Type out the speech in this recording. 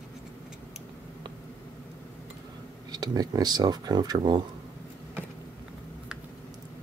Just to make myself comfortable.